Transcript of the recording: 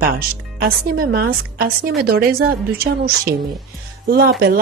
Bashkë, asnjë me maskë, asnjë me doreza, dyqan ushqimi. Llape.